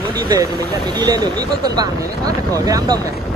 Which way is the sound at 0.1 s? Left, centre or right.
Centre.